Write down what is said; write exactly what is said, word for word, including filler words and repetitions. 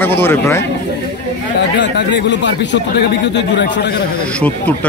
কত করে প্রায়? কাঁকড়া কাঁকড়া এগুলো পার পিস সত্তর টাকা বিক্রি হচ্ছে, জোড়া একশো টাকা রাখা যাবে। সত্তর টাকা।